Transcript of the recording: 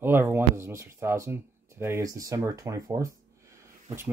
Hello everyone, this is Mr. Thousand. Today is December 24th, which